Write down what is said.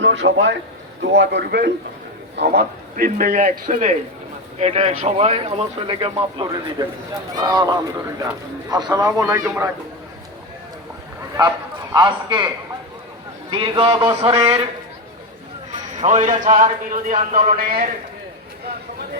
সবাই দোয়া করবেন। আমার তিন মেয়ে এক ছেলে, এটা সবাই আমার ছেলেকে মাফ করে দিবেন। আলহামদুলিল্লাহ। আসসালামু আলাইকুম। আজকে দীর্ঘ বছরের স্বৈরাচার বিরোধী আন্দোলনের।